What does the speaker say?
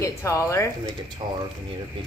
Get taller. To make it taller if we need it to be.